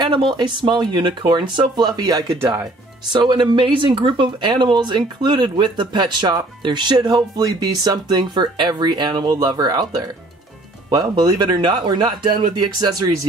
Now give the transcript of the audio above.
Animal, a small unicorn so fluffy I could die. So an amazing group of animals included with the Petshop. There should hopefully be something for every animal lover out there. Well, believe it or not, we're not done with the accessories.